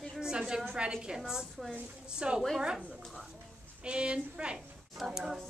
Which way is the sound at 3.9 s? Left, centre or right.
Right.